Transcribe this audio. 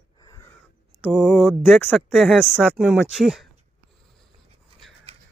तो देख सकते हैं साथ में मच्छी।